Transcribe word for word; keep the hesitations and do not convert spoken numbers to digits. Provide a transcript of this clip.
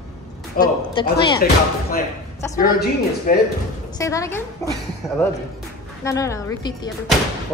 The, the Oh, I'll just take off the clamp. You're That's what I... a genius, babe. Say that again? I love you. No, no, no. Repeat the other thing.